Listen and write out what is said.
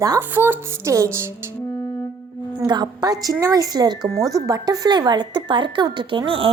தான் fourth stage. எங்கள் அப்பா சின்ன வயசில் இருக்கும் போது பட்டர்ஃப்ளை வளர்த்து பறக்க விட்டுருக்கேன்னு.